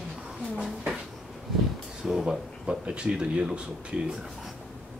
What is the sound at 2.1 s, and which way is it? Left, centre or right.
Speech, centre.